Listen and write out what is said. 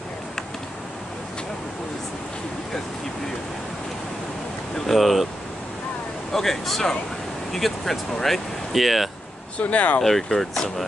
You guys keep videotaping. Okay, so you get the principle, right? Yeah. So now I recorded some of